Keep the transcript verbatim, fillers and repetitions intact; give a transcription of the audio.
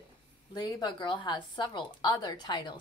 Ladybug Girl has several other titles.